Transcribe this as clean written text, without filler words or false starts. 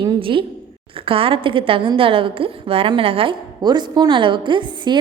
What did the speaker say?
இஞ்சி, காரத்துக்கு தகுந்த அளவுக்கு வரமிளகாய், ஒரு ஸ்பூன் அளவுக்கு.